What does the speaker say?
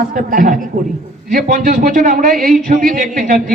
Master প্ল্যানটাকে করি। যে 50 বছর আমরা এই ছবি দেখতে চাচ্ছি।